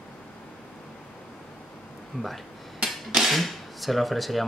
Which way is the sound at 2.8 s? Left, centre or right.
Centre.